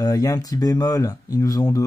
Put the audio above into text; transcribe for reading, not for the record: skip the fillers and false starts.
Il y a un petit bémol, ils nous ont